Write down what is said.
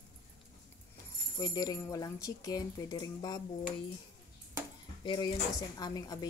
Pwede ring walang chicken, pwede ring baboy. Pero yun kasi ang aming available.